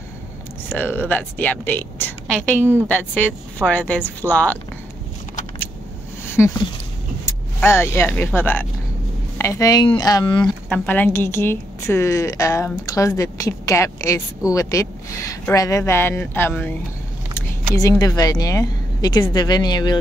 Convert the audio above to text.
So that's the update. I think that's it for this vlog. Yeah, before that, I think tampalan gigi to close the teeth gap is worth it rather than using the veneer, because the veneer will